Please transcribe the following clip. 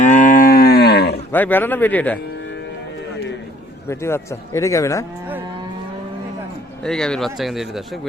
ভাই বেটা না বেটি? এটা বেটি বাচ্চা। এটি গাবি না? এই গাবির বাচ্চা কিন্তু এটি দর্শক।